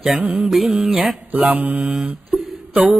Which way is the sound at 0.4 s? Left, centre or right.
Centre.